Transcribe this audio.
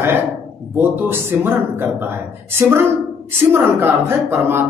है वो तो सिमरन करता है। सिमरन का अर्थ है परमात्मा।